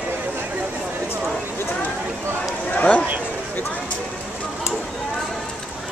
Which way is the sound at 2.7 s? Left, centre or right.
Left.